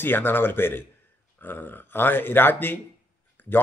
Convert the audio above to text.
എന്നാണ് അവരുടെ പേര്. ആ രാജ്ഞി.